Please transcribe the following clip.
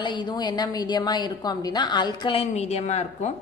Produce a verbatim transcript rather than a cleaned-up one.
இதுவும் என்ன மீடியமாக இருக்கும் அப்படின்னா அல்கலைன் மீடியமாக இருக்கும்.